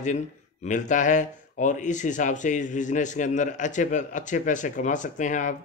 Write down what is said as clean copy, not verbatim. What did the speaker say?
मिलता है और इस हिसाब से इस बिज़नेस के अंदर अच्छे अच्छे पैसे कमा सकते हैं आप।